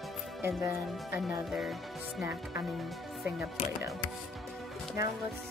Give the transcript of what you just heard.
And then another snack, I mean thing of Play-Doh. Now let's